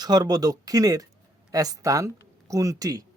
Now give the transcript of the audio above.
সর্বদক্ষিণের স্থান কোনটি?